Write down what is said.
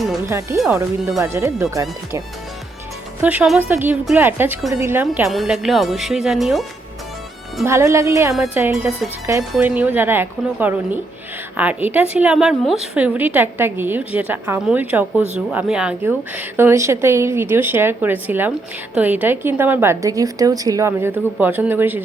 নৈহাটি অরবিন্দ বাজারের দোকান থেকে। তো সমস্ত গিফটগুলো অ্যাটাচ করে দিলাম, কেমন লাগলো অবশ্যই জানিও। ভালো লাগলে আমার চ্যানেলটা সাবস্ক্রাইব করে নিও যারা এখনও করনি। আর এটা ছিল আমার মোস্ট ফেভারিট একটা গিফট, যেটা আমুল চকোজু। আমি আগেও তোমাদের সাথে এই ভিডিও শেয়ার করেছিলাম। তো এটাই কিন্তু আমার বার্থডে গিফটেও ছিল, আমি যেহেতু খুব পছন্দ করি।